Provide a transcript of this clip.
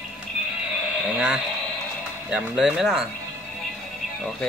เป็นไง แจ่มเลยไหมล่ะ โอเค